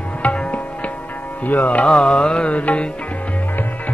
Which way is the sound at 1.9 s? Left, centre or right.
Centre.